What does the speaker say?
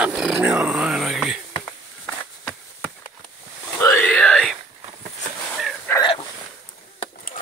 Minä ainakin. Ai ai.